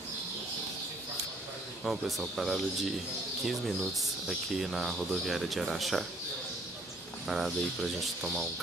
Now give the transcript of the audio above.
Bom, pessoal, parada de 15 minutos aqui na rodoviária de Araxá. Parada aí pra gente tomar um